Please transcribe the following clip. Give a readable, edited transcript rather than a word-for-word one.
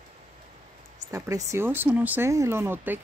Está precioso, no sé, lo noté.